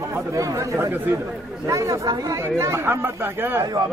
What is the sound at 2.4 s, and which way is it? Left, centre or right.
Speech, right.